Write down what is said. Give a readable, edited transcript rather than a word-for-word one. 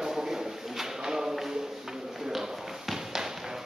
Probieren. Wenn ich da